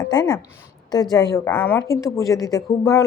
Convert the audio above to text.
তাই না? তো যাই হোক, আমার কিন্তু পুজো দিতে খুব ভালো।